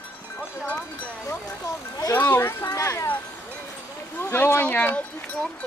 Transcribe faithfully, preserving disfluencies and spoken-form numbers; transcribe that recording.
Zo. Zo, Anja.